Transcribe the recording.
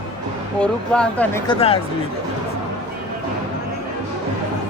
Oruklar da ne kadar büyük.